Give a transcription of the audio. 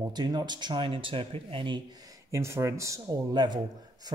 Do not try and interpret any inference or level